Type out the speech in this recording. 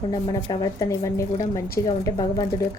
మన ప్రవర్తన ఇవన్నీ కూడా మంచిగా ఉంటే భగవంతుడి యొక్క.